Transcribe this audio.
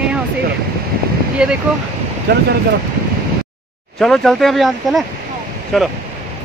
यहाँ से। ये देखो। चलो चलो चलो चलो चलते हैं अभी यहाँ से, चले चलो।